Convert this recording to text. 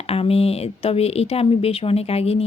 তবে এটা আমি বেশ অনেক আগে নিয়ে।